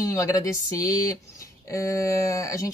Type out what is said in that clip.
Agradecer. A gente